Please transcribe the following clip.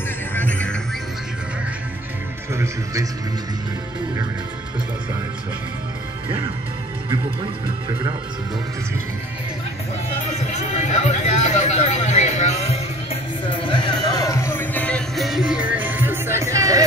So this is basically the area just outside. So yeah, it's a beautiful place, man. Check it out. It's a Casino. So get paid here in just a second.